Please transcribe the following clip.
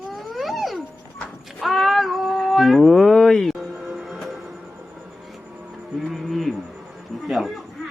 อร่อย โอ้ย แจ่ว